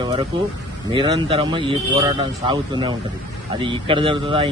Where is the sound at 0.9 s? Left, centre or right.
Centre.